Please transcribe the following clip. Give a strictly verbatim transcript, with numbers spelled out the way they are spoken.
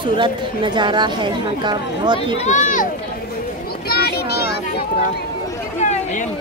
खूबसूरत नज़ारा है यहाँ का, बहुत ही खूबसूरत, साफ सुथरा।